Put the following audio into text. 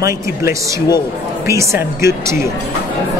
Almighty bless you all. Peace and good to you.